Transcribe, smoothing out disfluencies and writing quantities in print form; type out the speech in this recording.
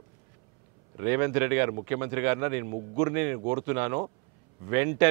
రేవంత్ రెడ్డి గారు ముఖ్యమంత్రి గారు, నేను ముగ్గురిని నేను కోరుతున్నాను, వెంటనే.